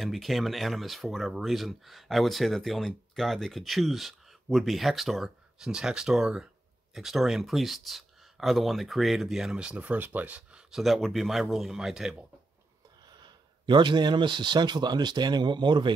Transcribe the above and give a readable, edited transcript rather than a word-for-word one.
And became an animist for whatever reason, I would say that the only god they could choose would be Hextor, since Hextorian priests are the one that created the animus in the first place. So that would be my ruling at my table. The origin of the animus is central to understanding what motivates